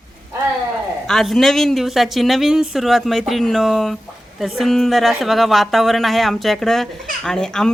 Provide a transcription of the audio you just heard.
आज नवीन दिवसाची नवीन सुरुवात मैत्रिणींनो. तर सुंदर असं बघा वातावरण आहे आमच्या इकडं आणि.